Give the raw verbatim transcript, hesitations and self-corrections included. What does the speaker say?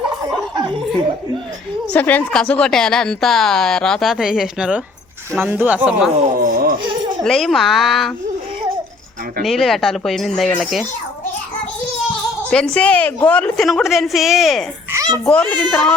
So friends, కసు కొట్టేయాలి. అంతా రాత వేసేసినారు. నందు అసమ్మ లేమా, నీళ్ళు పెట్టాలి పొయ్యి మీద వీళ్ళకి. పెన్సి గోర్లు తినకూడదు. పెన్సి, నువ్వు గోర్లు తింటున్నావు.